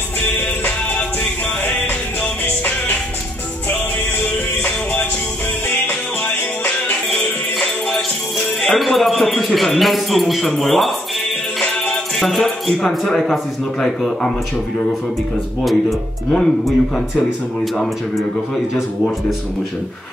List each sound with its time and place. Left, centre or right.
4.6 s music: left
8.7 s a man's voice: centre
11.6 s music: left
11.9 s music: centre
13.0 s a man's voice: centre
15.6 s a man's voice: centre